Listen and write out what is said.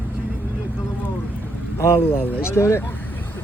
2 gündür yakalama uğraşıyorum. Allah Allah. İşte öyle.